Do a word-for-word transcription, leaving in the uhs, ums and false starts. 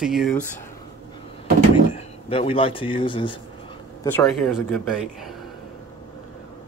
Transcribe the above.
To use we, that we like to use is this right here is a good bait.